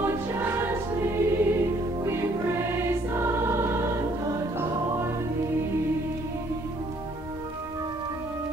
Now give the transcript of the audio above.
Gently we praise and adore thee.